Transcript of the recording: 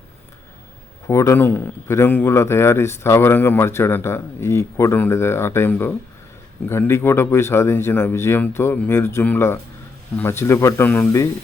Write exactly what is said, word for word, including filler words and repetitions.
కోటను ఫిరంగుల తయారీ స్థావరంగా మార్చాడట. ఈ కోట ఉండేది ఆ టైంలో. గండికోటపై సాధించిన విజయంతో మీర్ జుమ్లా మచిలీపట్నం నుండి.